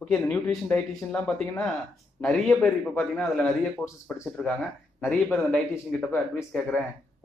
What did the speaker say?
Okay, இந்த nutrition டயட்டிஷியன்லாம் பார்த்தீங்கன்னா நிறைய பேர் இப்போ பார்த்தீங்கன்னா அதில் நிறைய கோர்சஸ் படிச்சுட்டு இருக்காங்க. நிறைய பேர் அந்த டயட்டிஷியன் கிட்ட போய் அட்வைஸ் கேட்குறேன்.